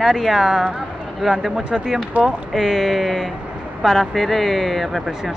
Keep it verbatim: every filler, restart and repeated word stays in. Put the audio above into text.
Durante mucho tiempo eh, para hacer eh, represión.